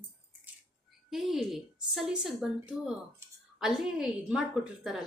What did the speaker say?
ಏಯ್, ಸಲೀಸಾಗಿ ಬಂತು. ಅಲ್ಲೇ ಇದು ಮಾಡಿಕೊಟ್ಟಿರ್ತಾರಲ್ಲ.